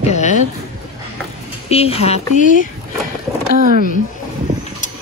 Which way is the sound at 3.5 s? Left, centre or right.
Right.